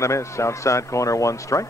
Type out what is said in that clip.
A miss, outside corner, one strike.